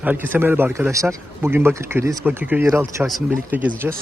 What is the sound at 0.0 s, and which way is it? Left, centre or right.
Speech, centre.